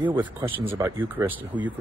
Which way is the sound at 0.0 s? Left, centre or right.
Centre.